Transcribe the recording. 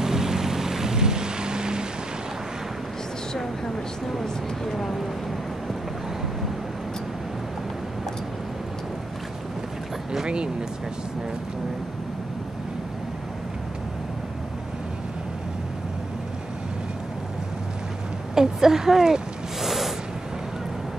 Just to show how much snow was here while we were here. I've never eaten this fresh snow before. It's a heart.